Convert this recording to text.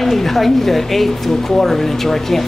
I need an eighth to a quarter of an inch or I can't